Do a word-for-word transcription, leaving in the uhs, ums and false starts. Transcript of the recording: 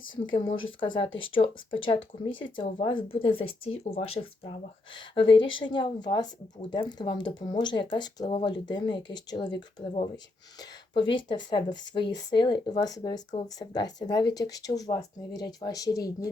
Підсумки можу сказати, що з початку місяця у вас буде застій у ваших справах. Вирішення у вас буде, вам допоможе якась впливова людина, якийсь чоловік впливовий. Повірте в себе, в свої сили, і у вас обов'язково все вдасться, навіть якщо в вас не вірять ваші рідні.